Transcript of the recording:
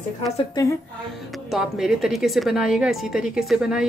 से खा सकते हैं। तो आप मेरे तरीके से बनाइएगा, इसी तरीके से बनाइएगा।